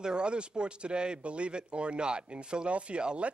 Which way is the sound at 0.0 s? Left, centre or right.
Centre.